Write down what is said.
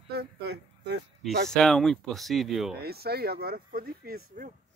Missão Impossível. É isso aí, agora ficou difícil, viu?